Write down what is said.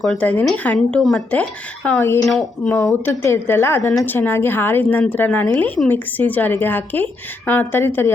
ಕೊಳ್ತಾ ಇದ್ದೀನಿ. ಅಂಟು ಮತ್ತು ಏನು ಉತ್ತುತ್ತೆ ಇರ್ತಲ್ಲ, ಅದನ್ನು ಚೆನ್ನಾಗಿ ಹಾರಿದ ನಂತರ ನಾನಿಲ್ಲಿ ಮಿಕ್ಸಿ ಜಾರಿಗೆ ಹಾಕಿ ತರಿ ತರಿ.